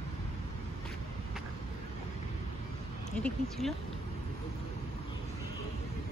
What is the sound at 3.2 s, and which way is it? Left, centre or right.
Speech, centre.